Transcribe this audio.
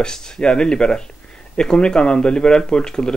Basit. Yani liberal. Ekonomik anlamda liberal politikaları.